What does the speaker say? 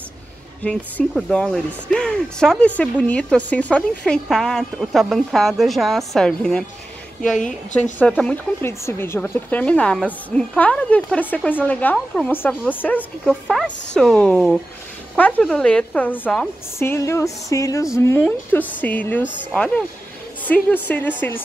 Gente, 5 dólares. Só de ser bonito assim, só de enfeitar a tua bancada já serve, né? E aí, gente, tá muito comprido esse vídeo, eu vou ter que terminar, mas não para de parecer coisa legal pra eu mostrar pra vocês o que que eu faço. 4 doletas, ó, cílios, cílios, muitos cílios, olha, cílios, cílios, cílios.